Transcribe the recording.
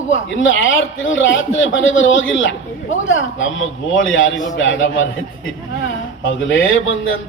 ಇನ್ನು 6 ತಿಂಗಳು ರಾತ್ರಿ ಮನೆ ಬರುವಾಗಿಲ್ಲ. ಹೌದಾ? ನಮ್ಮ ಗೋಳು ಯಾರಿಗೂ ಬೇಡ ಮರೈತಿ. ಹಗಲೇ ಬಂದೆ.